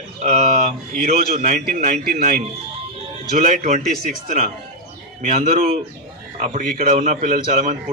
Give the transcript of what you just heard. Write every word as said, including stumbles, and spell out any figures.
ఆ, ఈరోజు nineteen ninety nine July twenty సిక్స్త్న మీ అందరూ అప్పటికి ఇక్కడ ఉన్న పిల్లలు చాలామంది.